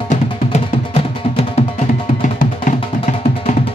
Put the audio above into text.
(no speech)